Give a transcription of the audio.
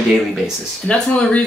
Daily basis. And that's one of the reasons.